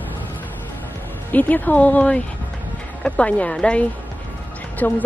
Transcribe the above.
Đi tiếp thôi. Các tòa nhà ở đây trông.